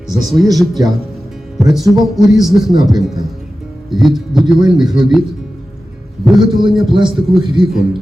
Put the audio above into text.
За своє життя працював у різних напрямках: від будівельних робіт, виготовлення пластикових вікон.